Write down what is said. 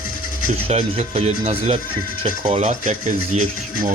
Słyszałem, że to jedna z lepszych czekolad, jakie zjeść można.